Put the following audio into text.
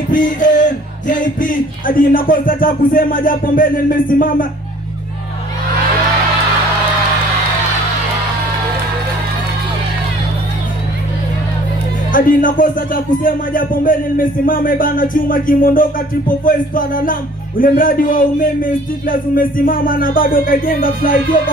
PM JP hadi nakosa cha kusema japo mbele nimesimama. Hadi nakosa cha kusema japo mbele nimesimama, bana chuma kimondoka triple voice kwa alarm. Ule mradi wa umeme Sticklers umesimama na bado kaijenga fly.